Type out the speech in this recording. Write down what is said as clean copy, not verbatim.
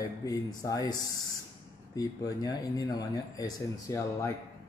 Beansaiz. Tipenya ini namanya Essential Light.